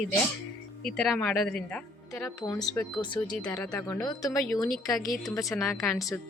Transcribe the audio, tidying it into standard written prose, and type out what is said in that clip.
ಇದೆ ಈ ಥರ ಮಾಡೋದ್ರಿಂದ. ಈ ಥರ ಪೋಣಿಸ್ಬೇಕು ಸೂಜಿ ದಾರ ತಗೊಂಡು, ತುಂಬ ಯೂನಿಕ್ಕಾಗಿ ತುಂಬ ಚೆನ್ನಾಗಿ ಕಾಣಿಸುತ್ತೆ.